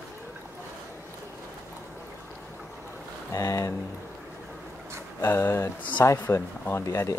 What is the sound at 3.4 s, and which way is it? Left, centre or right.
Speech, left.